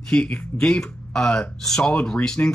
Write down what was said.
He gave a solid reasoning.